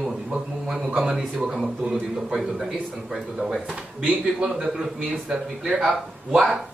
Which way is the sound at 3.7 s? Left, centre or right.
Right.